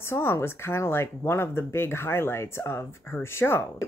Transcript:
Song was kind of like one of the big highlights of her show.